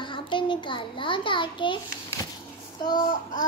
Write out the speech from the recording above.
यहाँ पे निकाला जाके तो।